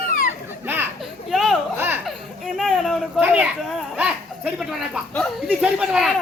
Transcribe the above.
என்ன? யோ. ஆ. என்ன உனக்கு? சாமியே, ஏய், சரிப்பட்டு வராப்பா. இது சரிப்பட்டு வரா.